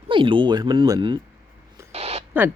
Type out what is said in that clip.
ไม่รู้เว้ยมันเหมือน น่า